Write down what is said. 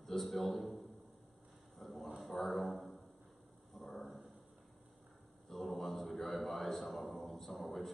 This building, or the one in Fargo, or the little ones we drive by, some of which